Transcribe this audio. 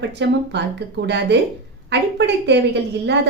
பட்சமும் பார்க்கக்கூடாது. அடிப்படை தேவைகள் இல்லாத.